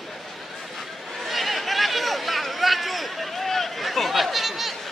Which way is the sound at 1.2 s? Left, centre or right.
Centre.